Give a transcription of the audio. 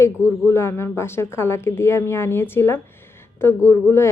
এই গুড়গুলো আমার বাসার খালাকে দিয়ে আমি আনিয়েছিলাম। তো গুড়গুলো।